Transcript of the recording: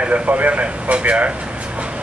4 BR 9 4 BR.